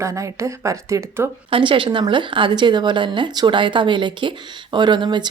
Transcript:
ായിട്ട് പരത്തിയെടുത്തു. അതിനുശേഷം നമ്മൾ ആദ്യം ചെയ്ത പോലെ തന്നെ ചൂടായ തവയിലേക്ക് ഓരോന്നും വെച്ച്.